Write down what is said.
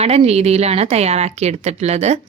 നാടൻ രീതിയിലാണ് തയ്യാറാക്കിയെടുത്തിട്ടുള്ളത്.